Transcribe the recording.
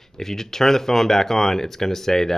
If you turn the phone back on, it's going to say that.